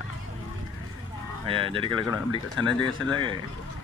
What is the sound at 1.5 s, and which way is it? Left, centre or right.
Speech, centre.